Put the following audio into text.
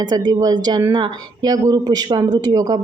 दिवस ज्यांना या गुरुपुष्पामृत योगा.